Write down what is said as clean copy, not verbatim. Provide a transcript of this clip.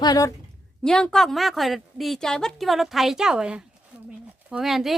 ข่อยรถเยื่องกล้องมาข่อยดีใจเบัดคิดว่ารถไถเจ้าไว้ บ่แม่น บ่แม่นติ.